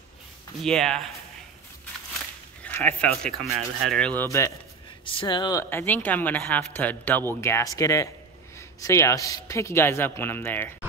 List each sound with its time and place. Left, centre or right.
0.6 s speech: centre
2.6 s speech: centre